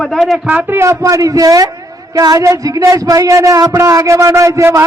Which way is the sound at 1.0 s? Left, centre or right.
Right.